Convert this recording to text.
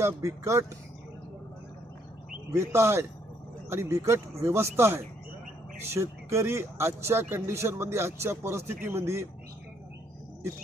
बिकट व्यथा आहे आणि बिकट व्यवस्था आहे. शेतकरी आजच्या कंडिशनमध्ये, आजच्या परिस्थितीमध्ये.